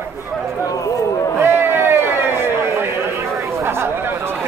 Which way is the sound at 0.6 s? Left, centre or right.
Left.